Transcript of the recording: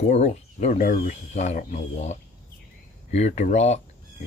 Squirrels, they're nervous as I don't know what. Here at the rock,